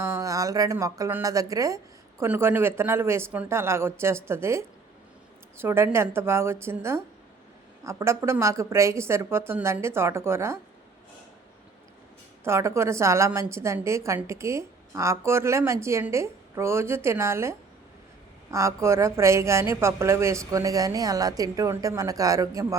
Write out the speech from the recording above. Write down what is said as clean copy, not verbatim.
Already మొక్కలు ఉన్న దగ్గరే కొన్ని కొన్ని విత్తనాలు వేసుకుంటే అలాగ వచ్చేస్తుంది. చూడండి ఎంత బాగా వచ్చిందో. అప్పుడప్పుడు మాకు ఫ్రైకి సరిపోతుందండి తోటకూర. తోటకూర చాలా మంచిదండి కంటికి. ఆకుకూరలే మంచివండి, రోజు తినాలి. ఆకుకూర ఫ్రై కానీ పప్పులో వేసుకొని కానీ అలా తింటూ ఉంటే మనకు ఆరోగ్యం.